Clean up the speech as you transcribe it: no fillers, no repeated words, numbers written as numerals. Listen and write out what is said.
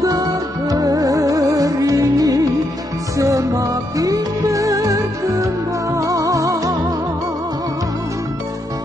Beringin semakin berkembang.